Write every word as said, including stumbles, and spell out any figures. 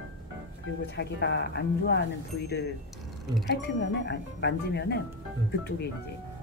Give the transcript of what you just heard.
그리고 자기가 안 좋아하는 부위를 응. 핥으면은, 아니, 만지면은 응. 그쪽에 이제.